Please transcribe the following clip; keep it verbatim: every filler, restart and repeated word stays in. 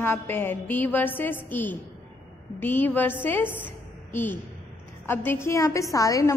यहाँ पे है D versus E, D versus E। अब देखिए यहाँ पे सारे नंबर।